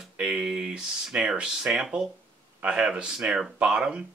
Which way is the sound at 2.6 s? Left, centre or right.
Centre.